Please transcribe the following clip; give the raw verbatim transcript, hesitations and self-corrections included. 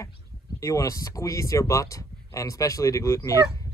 You wanna squeeze your butt, and especially the glute med.